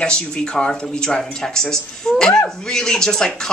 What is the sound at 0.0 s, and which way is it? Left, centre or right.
Speech, centre.